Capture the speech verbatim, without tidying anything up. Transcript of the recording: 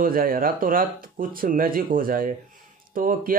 हो जाए, रातों रात कुछ मैजिक हो जाए। तो क्या।